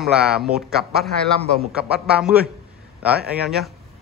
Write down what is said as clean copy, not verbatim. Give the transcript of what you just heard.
Là một cặp bát 25 và một cặp bát 30. Đấy anh em nhé.